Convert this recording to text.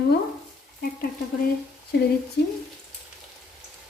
একটা একটা করে ছেড়ে দিচ্ছি।